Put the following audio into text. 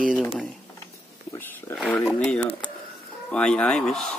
Wis orine ya wayahe wis.